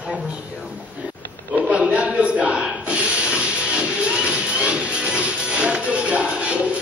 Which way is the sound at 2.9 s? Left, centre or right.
Right.